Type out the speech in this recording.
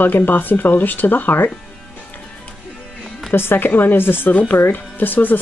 Embossing folders to the heart. The second one is this little bird. This was a